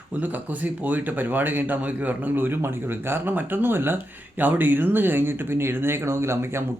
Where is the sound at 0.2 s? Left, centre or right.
Right.